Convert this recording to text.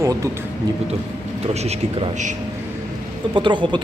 От тут нібито трошечки краще. Ну, потроху.